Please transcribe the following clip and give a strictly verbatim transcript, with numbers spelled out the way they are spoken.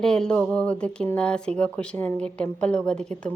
ಎಲ್ಲೂ ಹೋಗೋದಕ್ಕಿಂತ ಸಿಗೋ ಖುಷಿ ನನಗೆ ಟೆಂಪಲ್ ಹೋಗೋದಕ್ಕೆ ತುಂಬ.